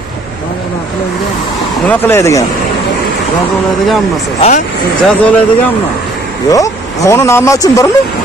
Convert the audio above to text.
Nima qiladigan? Jazolaydiganmi siz? Ha? Siz jazolaydiganmi? Yo'q. Qonun hamma uchun birmi?